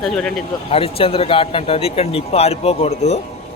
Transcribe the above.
చూడండి, ఇదిగో. హరిశ్చంద్ర ఘాట్ అంటారు. ఇక్కడ నిప్పు ఆరిపోకూడదు.